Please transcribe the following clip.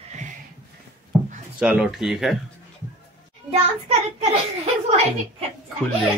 चलो ठीक है। डांस करत करत खुल जाए।